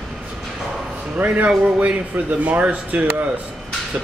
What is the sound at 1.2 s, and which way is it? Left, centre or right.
Speech, right.